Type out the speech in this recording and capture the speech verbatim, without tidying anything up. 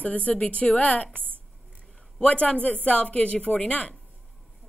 So this would be two x. What times itself gives you forty-nine?